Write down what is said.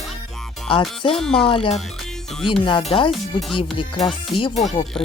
А це маляр. Він надасть будівлі красивого.